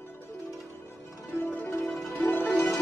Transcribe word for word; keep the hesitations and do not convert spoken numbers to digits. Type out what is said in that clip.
(no speech)